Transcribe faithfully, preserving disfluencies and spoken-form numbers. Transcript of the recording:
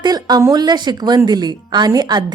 अमूल्य शिकवण दिली आणि.